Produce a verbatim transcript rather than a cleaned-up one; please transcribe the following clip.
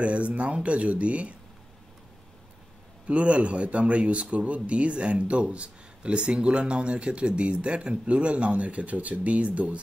নাউনটা যদি প্লুরাল হয়, তো আমরা ইউজ করব these and those. তাহলে সিঙ্গুলার নাউনের ক্ষেত্রে this, that and plural নাউনের ক্ষেত্রে হচ্ছে these, those.